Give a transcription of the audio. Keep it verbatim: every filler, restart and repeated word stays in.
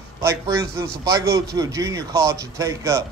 Like, for instance, if I go to a junior college and take a